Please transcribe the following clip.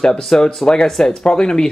Episode. So like I said, it's probably going to be